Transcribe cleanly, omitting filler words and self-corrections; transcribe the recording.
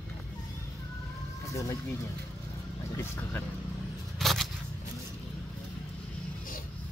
Đưa lấy ghi nhỉ? Đi.